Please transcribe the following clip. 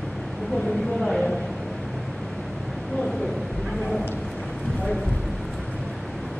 向こう右コーナーへ。はい。